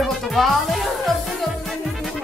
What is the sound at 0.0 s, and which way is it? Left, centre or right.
Music, centre.